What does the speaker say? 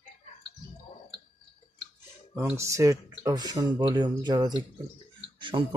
এবং set option volume যারা দেখবেন সম্পূর্ণ।